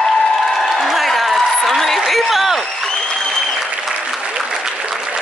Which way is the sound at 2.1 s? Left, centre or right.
Centre.